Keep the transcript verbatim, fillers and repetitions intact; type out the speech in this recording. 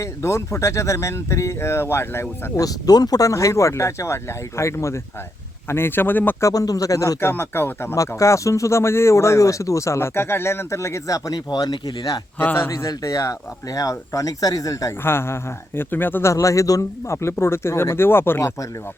दोन फुटाच्या दरम्यान तरी अं, वाढलाय ऊस आता. ऊस दोन फुटांना हाईट वाढल्या. फुटाच्या वाढल्या हाईट. हाईट मध्ये. आणि ह्याच्यामध्ये मक्का पण तुमचा काहीतरी होता. मक्का मक्का होता, मक्का होता. मक्का असून सुद्धा म्हणजे एवढा होय, होय. व्यवस्थित ऊस आला. मक्का काढल्यानंतर लगेच आपण ही फवारणी केली ना, त्याचा रिझल्ट या आपल्या ह्या टॉनिकचा रिझल्ट आहे. हा हा हा हे तुम्ही आता धरला, हे दोन आपले प्रोडक्ट त्याच्यामध्ये वापरले. वापरले वापरले.